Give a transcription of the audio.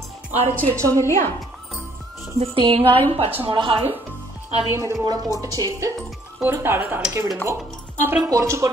அரைச்சி வச்சோம் இல்லையா, இந்த தேங்காயும் பச்சை மிளகாயும் அதையும் இது கூட போட்டு சேர்த்து ஒரு தடை தழைக்க விடுங்கோ. அப்புறம் பொரிச்சு.